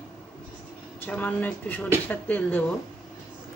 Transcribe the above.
সামান্য একটু সরিষার তেল দেব।